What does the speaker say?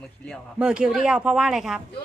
Mercurial ครับ Mercurial เพราะว่าอะไรครับ